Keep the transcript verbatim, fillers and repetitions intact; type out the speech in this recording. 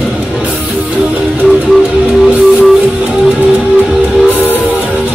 (no speech)